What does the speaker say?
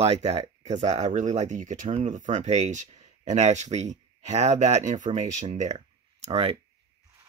Like that, because I really like that you could turn to the front page and actually have that information there. All right.